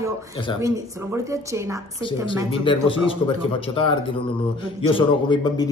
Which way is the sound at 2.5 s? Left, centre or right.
Centre.